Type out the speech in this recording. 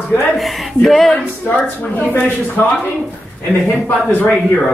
Good? Your time starts when he finishes talking, and the hint button is right here.